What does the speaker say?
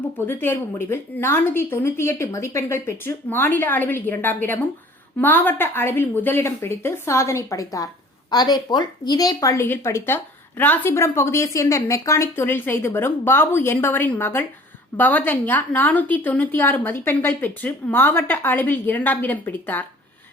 பொதுத் தேர்வு முடிவில் 498 மதிப்பெண்கள் பெற்று மாநில அளவில் இரண்டாம் இடமும் மாவட்ட அளவில் முதலிடம் பிடித்து சாதனை படைத்தார். அதேபோல் இதே பள்ளியில் படித்த ராசிபுரம் பகுதியைச் சேர்ந்த மெக்கானிக் தொழில் செய்து வரும் பாபு என்பவரின் மகள் பவதன்யா 496 மதிப்பெண்கள் பெற்று மாவட்ட அளவில் இரண்டாம் இடம் பிடித்தார்.